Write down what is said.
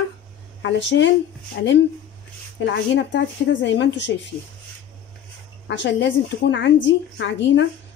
علشان الم العجينة بتاعتي كده زي ما أنتم شايفين، عشان لازم تكون عندي عجينه.